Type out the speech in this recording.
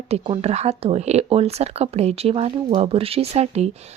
टिकून राहतो. हे ओलसर कपडे जीवाणू व बुरशीसाठी.